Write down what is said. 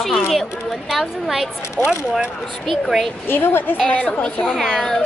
You get 1,000 likes or more, which would be great. Even with this Mexico And we can have.